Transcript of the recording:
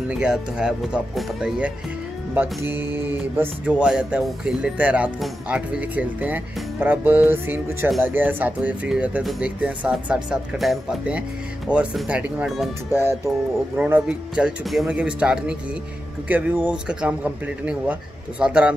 खेलने की आदत तो है, वो तो आपको पता ही है। बाकी बस जो आ जाता है वो खेल लेता है। रात को हम 8 बजे खेलते हैं, पर अब सीन कुछ अलग है, 7 बजे फ्री हो जाता है। तो देखते हैं 7 7:30 का टाइम पाते हैं। और सिंथेटिक मैट बन चुका है, तो ग्राउंड अभी चल चुकी है, मैं अभी स्टार्ट नहीं की क्योंकि अभी वो उसका काम कंप्लीट नहीं हुआ। तो सादरा।